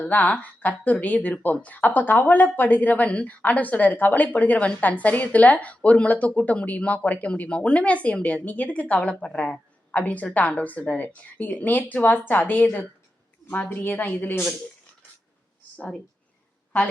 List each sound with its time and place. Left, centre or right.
0.1 s speech: left
13.7 s speech: left